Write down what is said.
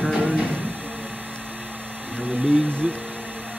Curry. Never loses it.